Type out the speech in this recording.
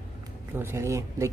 तो चलिए।